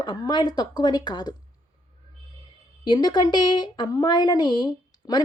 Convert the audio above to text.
అమ్మాయిలు తక్కువని కాదు. ఎందుకంటే అమ్మాయిలని మనం.